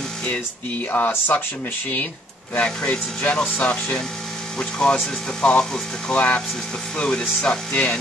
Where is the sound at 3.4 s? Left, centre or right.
Left.